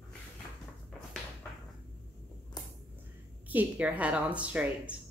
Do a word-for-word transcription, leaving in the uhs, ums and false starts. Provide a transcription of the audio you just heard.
Keep your head on straight.